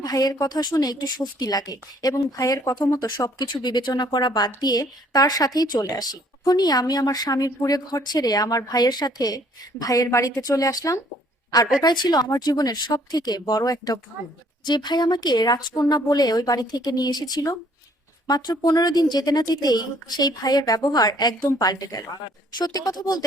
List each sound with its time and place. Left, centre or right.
0.0 s a woman's voice: left
3.0 s a woman's voice: left
11.8 s a woman's voice: left
14.6 s a woman's voice: left